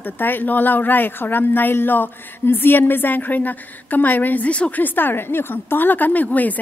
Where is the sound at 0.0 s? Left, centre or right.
Left.